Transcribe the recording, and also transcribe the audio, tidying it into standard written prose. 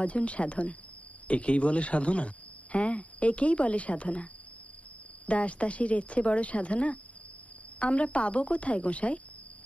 ভজন সাধন। একেই বলে সাধনা? হ্যাঁ, একেই বলে সাধনা। দাস দাসীর এর চেয়ে বড় সাধনা আমরা পাবো কোথায় গোসাই?